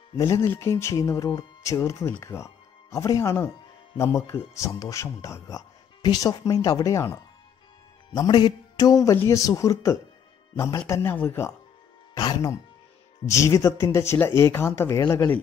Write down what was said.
നിലനിൽക്കുകയും ചെയ്യുന്നവരോട് ചേർന്ന് നിൽക്കുക. അവിടെയാണ് നമുക്ക് സന്തോഷമുണ്ടാകുക. Piece of mind അവിടെയാണ്. നമ്മുടെ ഏറ്റവും വലിയ സുഹൃത്ത് നമ്മൾ തന്നെ ആവുക. കാരണം ജീവിതത്തിന്റെ ചില ഏകാന്ത വേളകളിൽ.